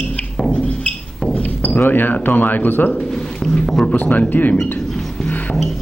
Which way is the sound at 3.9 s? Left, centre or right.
Left.